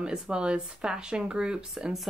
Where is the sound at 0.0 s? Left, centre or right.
Centre.